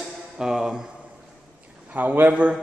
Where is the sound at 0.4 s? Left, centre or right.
Centre.